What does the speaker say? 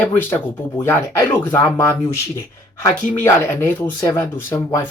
Average တက်ကိုပို့ပို့ရတယ်အဲ့လိုကစားသမားမျိုးရှိတယ်။ Hakimi ကလည်းအနည်းဆုံး7 to 7.